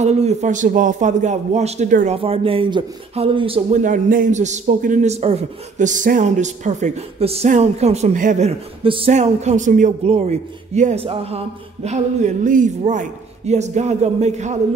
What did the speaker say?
Hallelujah. First of all, Father God, wash the dirt off our names. Hallelujah. So when our names are spoken in this earth, the sound is perfect. The sound comes from heaven. The sound comes from your glory. Yes, uh-huh. Hallelujah. Leave right. Yes, God gonna make, hallelujah.